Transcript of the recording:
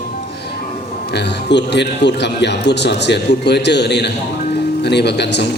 พูดเท็จพูดคำหยาบพูดสอดเสียดพูดเพ้อเจ้อนี่นะ อันนี้ประกันสัง